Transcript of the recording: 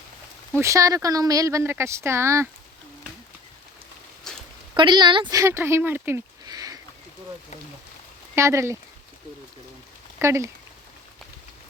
ಹುಷಾರು ಕಣೋ, ಮೇಲ್ ಬಂದರೆ ಕಷ್ಟ. ಕೊಡಿಲ್ಲ, ನಾನು ಟ್ರೈ ಮಾಡ್ತೀನಿ. ಯಾವುದ್ರಲ್ಲಿ? ಕೊಡಿಲಿ.